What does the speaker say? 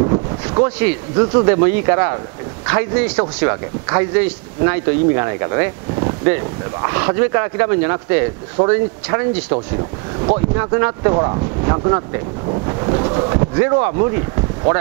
少しずつでもいいから改善してほしいわけ。改善しないと意味がないからね。で、初めから諦めるんじゃなくて、それにチャレンジしてほしいの。こういなくなって、ほら、いなくなって。ゼロは無理。これ。